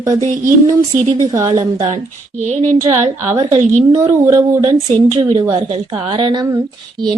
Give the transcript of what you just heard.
இன்னும் சிறிது காலம்தான். ஏனென்றால் அவர்கள் இன்னொரு உறவுடன் சென்று விடுவார்கள். காரணம்.